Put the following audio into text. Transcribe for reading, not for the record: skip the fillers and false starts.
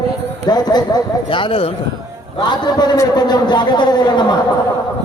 దయచేసి రాత్రి పని మీరు కొంచెం జాగ్రత్తగా చూడండి అమ్మా.